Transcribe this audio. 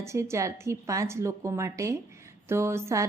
છે 4થી 5 લોકો માટે. તો સારી.